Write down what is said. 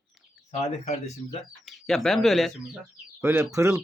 Salih kardeşimize. Ya ben böyle Arkadaşımıza. böyle pırıl.